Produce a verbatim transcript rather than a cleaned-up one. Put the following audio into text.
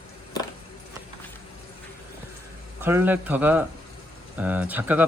컬렉터가 어, 작가가.